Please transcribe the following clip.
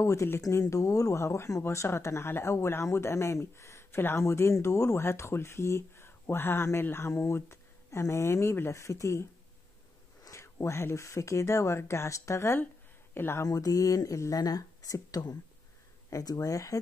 هفوت الاتنين دول وهروح مباشرة على أول عمود امامي في العمودين دول وهدخل فيه وهعمل عمود امامي بلفتين، وهلف كده وارجع اشتغل العمودين اللي أنا سبتهم. ادي واحد.